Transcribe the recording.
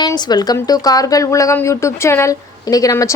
Friends, welcome to கார்கள் உலகம் YouTube channel. இன்றைக்கி நம்ம